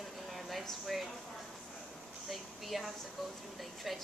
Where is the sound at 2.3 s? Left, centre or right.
Centre.